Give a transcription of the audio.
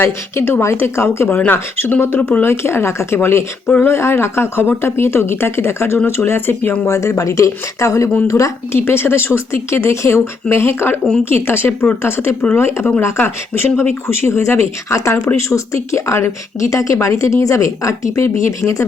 কিন্তু বাড়িতে কাউকে বলে না, শুধুমাত্র প্রলয়কে আর রাকাকে বলে। প্রলয় আর রাকা খবরটা পেয়ে তো গীতাকে দেখার জন্য চলে আসে প্রিয়ংবদাদের বাড়িতে। তাহলে বন্ধুরা, টিপের সাথে স্বস্তিককে দেখেও মেহেক আর অঙ্কিত তার সাথে প্রলয় এবং রাকা ভীষণভাবে খুশি হয়ে যাবে। আর তারপরে স্বস্তিককে আর গীতাকে বাড়িতে নিয়ে যাবে আর টিপের বিয়ে ভেঙে যাবে।